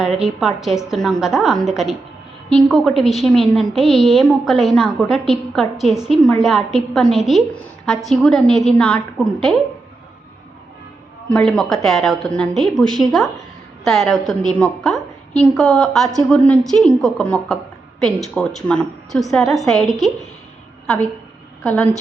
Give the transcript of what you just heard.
Repot చేస్తున్నాం కదా, అందుకని. ఇంకొకటి విషయం ఏంటంటే ఏ మొక్కలైనా కూడా టిప్ కట్ చేసి మళ్ళీ ఆ టిప్ అనేది, ఆ చిగురు అనేది నాటుకుంటే మళ్ళీ మొక్క తయారవుతుందండి, బుషిగా తయారవుతుంది మొక్క. ఇంకో ఆ చిగురు నుంచి ఇంకొక మొక్క పెంచుకోవచ్చు మనం. చూసారా, సైడ్కి అవి.